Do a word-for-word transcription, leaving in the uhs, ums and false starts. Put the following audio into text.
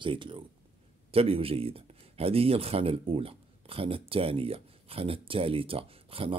زيت العود. انتبهوا جيدا، هذه هي الخانة الأولى، الخانة الثانية، الخانة الثالثة، الخانة.